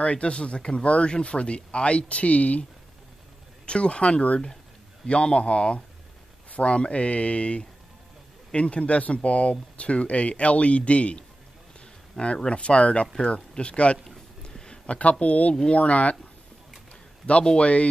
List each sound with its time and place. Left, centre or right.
0.0 s speech: left
3.6 s speech: left
14.5 s a sound: centre
14.9 s speech: left
17.3 s speech: left